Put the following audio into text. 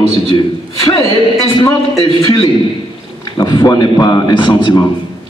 Sur Dieu. Faith is not a feeling. La foi n'est pas un sentiment.